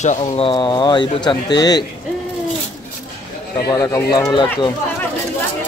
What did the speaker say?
Masya Allah, ibu cantik. Tabarakallahu lakum.